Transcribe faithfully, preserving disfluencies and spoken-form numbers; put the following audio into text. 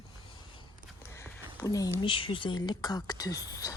Bu neymiş? yüz elli kaktüs.